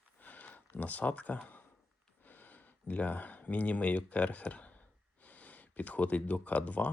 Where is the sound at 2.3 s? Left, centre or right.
Left.